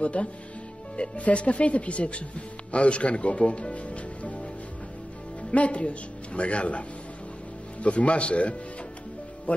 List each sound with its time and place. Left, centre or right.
0.0 s speech: left
5.5 s speech: left
7.8 s speech: left